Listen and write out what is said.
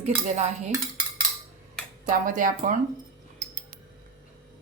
घेतलेला आहे. त्यामध्ये आपण